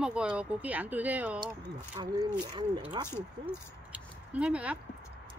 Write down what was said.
먹어요. 고기 안 드세요. Ăn mẹ gấp một chút. Không thấy mẹ gấp.